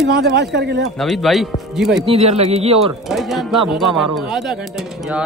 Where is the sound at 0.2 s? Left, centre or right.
Right.